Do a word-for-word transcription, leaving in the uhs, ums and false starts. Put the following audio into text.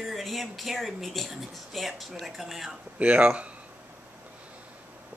And him carried me down the steps when I come out. Yeah.